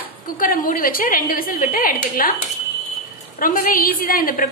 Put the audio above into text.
குக்கரை மூடி வச்சு 2 விசில் விட்டு எடுத்துக்கலாம். ரொம்பவே ஈஸி தான் இந்த.